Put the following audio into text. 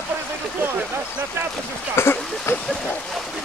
Зайдуть ноги, на п'яту ще став.